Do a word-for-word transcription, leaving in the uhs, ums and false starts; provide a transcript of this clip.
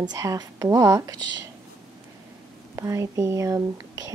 It's half blocked by the um,